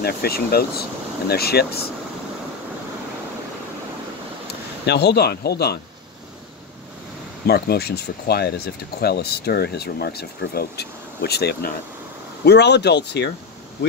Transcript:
Their fishing boats and their ships. Now hold on, hold on. Mark motions for quiet as if to quell a stir his remarks have provoked, which they have not. We're all adults here.